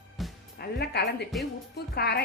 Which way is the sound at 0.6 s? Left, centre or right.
Left.